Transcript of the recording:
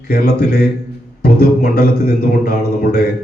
കേരളത്തിലെ പൊതുമണ്ഡലത്തിൽ നിന്നുകൊണ്ടാണ് നമ്മുടെ.